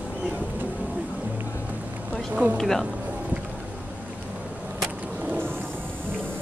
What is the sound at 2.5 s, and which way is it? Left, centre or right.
Speech, centre.